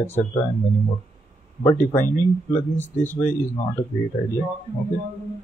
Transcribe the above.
Etc. and many more. But defining plugins this way is not a great idea. Okay.